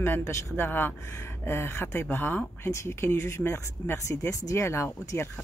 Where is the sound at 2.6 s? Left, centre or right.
Left.